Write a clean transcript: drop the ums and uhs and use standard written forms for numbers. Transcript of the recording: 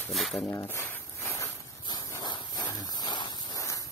Balikannya.